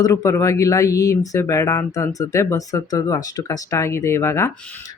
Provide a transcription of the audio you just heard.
ಆದರೂ ಪರವಾಗಿಲ್ಲ, ಈ ಹಿಂಸೆ ಬೇಡ ಅಂತ ಅನಿಸುತ್ತೆ. ಬಸ್ ಹತ್ತೋದು ಅಷ್ಟು ಕಷ್ಟ ಆಗಿದೆ ಇವಾಗ.